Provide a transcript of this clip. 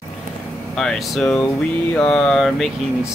Alright, so we are making